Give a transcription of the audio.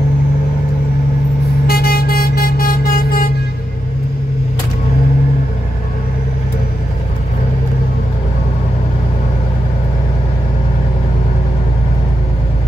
(no speech)